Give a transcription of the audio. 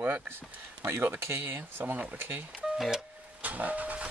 Works. Right, you got the key here? Someone got the key? Yeah. Look.